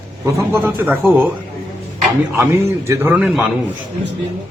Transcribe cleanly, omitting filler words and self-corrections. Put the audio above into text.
প্রথম কথা হচ্ছে, দেখো, আমি যে ধরনের মানুষ।